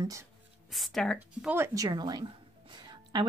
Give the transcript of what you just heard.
Start bullet journaling. I